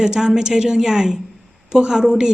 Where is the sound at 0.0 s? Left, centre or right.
Centre.